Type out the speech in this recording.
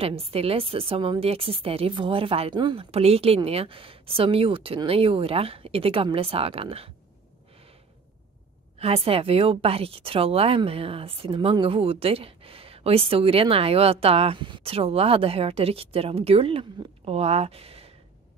Fremstilles som om de eksisterer i vår verden, på lik linje som jotunene gjorde i de gamle sagaene. Her ser vi jo bergtrollet med sine mange hoder, og historien er jo at da trollet hadde hørt rykter om gull, og